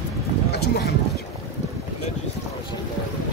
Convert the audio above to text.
محمد.